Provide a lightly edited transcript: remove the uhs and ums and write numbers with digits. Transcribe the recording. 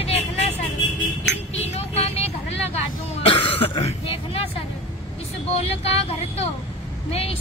देखना सर, इन तीनों का मैं घर लगा दूंगा। देखना सर, इस बॉल का घर तो मैं।